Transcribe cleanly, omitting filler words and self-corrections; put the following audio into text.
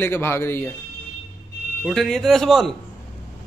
लेके भाग रही है। उठ रही है तेरे से बॉल।